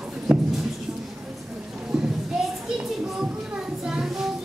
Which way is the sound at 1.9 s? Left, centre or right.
Centre.